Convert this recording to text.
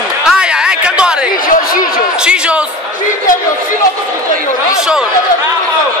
Hai, hai, că doare! Și jos, și jos! Și jos! Și interior, și lotul interior! Ușor!